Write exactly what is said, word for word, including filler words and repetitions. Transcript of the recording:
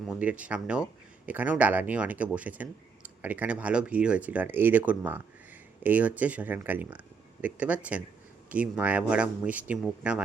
মন্দিরের সামনেও এখানেও ডালা নিয়ে অনেকে বসেছেন, আর এখানে ভালো ভিড় হয়েছিল। আর এই দেখুন মা, এই হচ্ছে শ্মশানকালী মা, দেখতে পাচ্ছেন কি মায়াভরা মিষ্টি মুখ না।